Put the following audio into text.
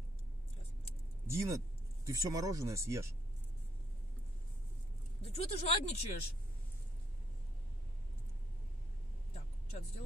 Дина, ты все мороженое съешь. Да что ты жадничаешь? Так, чат сделал.